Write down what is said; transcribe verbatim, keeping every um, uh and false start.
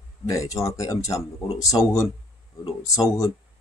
để cho cái âm trầm nó có độ sâu hơn, độ sâu hơn.